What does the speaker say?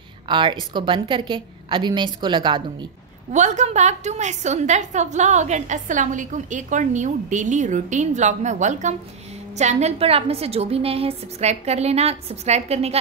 और इसको बंद करके अभी मैं इसको लगा दूंगी। Welcome back to my सुंदर सा व्लॉग एंड अस्सलाम वालेकुम। एक और new daily routine vlog में welcome. Channel पर आप में से जो भी नए हैं सब्सक्राइब कर लेना। सब्सक्राइब करने का